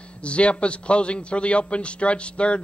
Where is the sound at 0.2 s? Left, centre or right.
Left.